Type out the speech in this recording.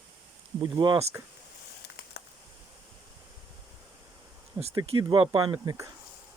Будь ласка. Ось такі два пам'ятника.